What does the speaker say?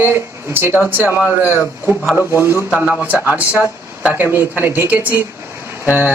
যেটা হচ্ছে আমার খুব ভালো বন্ধু, তার নাম হচ্ছে আরশাদ, তাকে আমি এখানে ডেকেছি।